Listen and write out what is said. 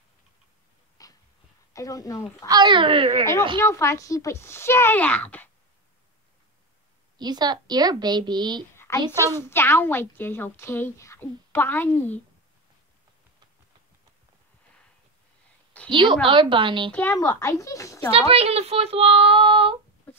I don't know, Foxy. I don't know, Foxy, but shut up. You're a baby. I just sound like this, okay? I'm Bonnie. You are Bonnie. Camera, I just stop breaking the fourth wall.